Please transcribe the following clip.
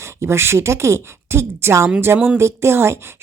এবার সেটাকে ঠিক জাম যেমন দেখতে হয়।